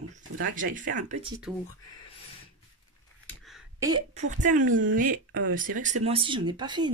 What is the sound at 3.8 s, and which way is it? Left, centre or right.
Speech, centre.